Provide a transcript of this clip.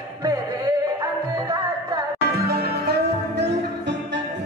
मेरे अंग राजा।